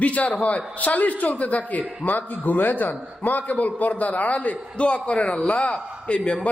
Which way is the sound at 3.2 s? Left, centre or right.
Left.